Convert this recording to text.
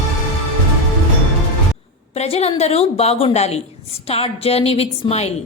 ప్రజలందరూ బాగుండాలి. Start journey with smile.